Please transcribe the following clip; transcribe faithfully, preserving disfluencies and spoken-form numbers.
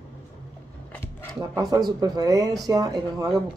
La pasta de su preferencia, el enjuague bucal.